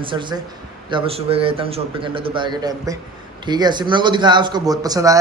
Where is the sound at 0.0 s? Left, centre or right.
Centre.